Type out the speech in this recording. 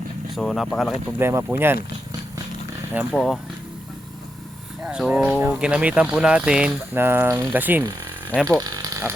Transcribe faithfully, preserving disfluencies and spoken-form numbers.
So napakalaking problema po niyan. Ayan po oh. So ginamitan po natin ng dasin. Ayan po.